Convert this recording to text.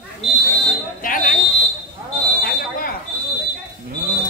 Chả nắng. Chả nắng quá.